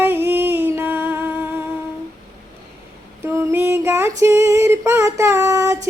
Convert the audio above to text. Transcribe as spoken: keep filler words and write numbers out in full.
না। তুমি গাছের পাতা।